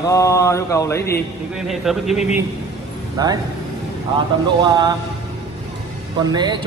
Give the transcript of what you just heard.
Có nhu cầu lấy gì thì cứ liên hệ sớm với Kiếm BB. Đấy, tầm độ tuần lễ.